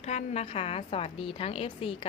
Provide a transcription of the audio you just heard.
ท่านนะคะ สวัสดีทั้ง FC